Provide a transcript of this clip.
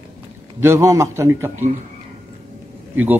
Devant Martin Luther King, Hugo.